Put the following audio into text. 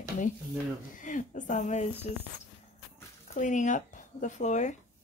No. Osama is just cleaning up the floor.